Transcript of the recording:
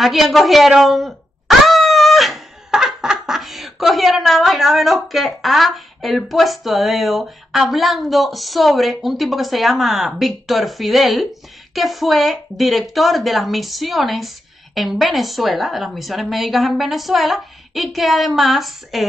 ¿A quién cogieron? ¡Ah! Cogieron nada más y nada menos que a el puesto a dedo, hablando sobre un tipo que se llama Víctor Fidel, que fue director de las misiones en Venezuela, de las misiones médicas en Venezuela, y que además